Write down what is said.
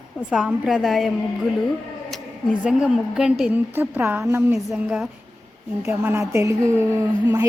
సాంప్రదాయ ముగ్గులు. నిజంగా ముగ్గు అంటే ఎంత ప్రాణం నిజంగా. ఇంకా మన తెలుగు మహిళ.